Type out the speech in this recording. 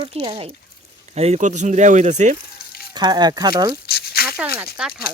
রুটি খাই। আর এই কত সুন্দর হইতাছে খাটাল। খাটাল না, কাঁঠাল।